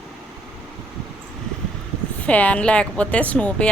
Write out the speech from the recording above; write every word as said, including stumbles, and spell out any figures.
Fan లేకపోతే Snoopy.